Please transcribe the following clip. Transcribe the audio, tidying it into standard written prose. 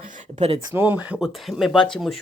Перед сном, от ми бачимо, що.